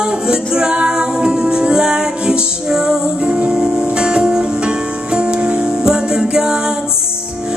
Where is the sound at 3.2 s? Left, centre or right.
Right.